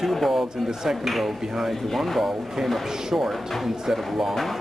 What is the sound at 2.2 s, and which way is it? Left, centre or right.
Speech, centre.